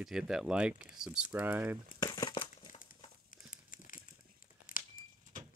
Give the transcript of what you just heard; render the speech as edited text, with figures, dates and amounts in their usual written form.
To hit that like, subscribe.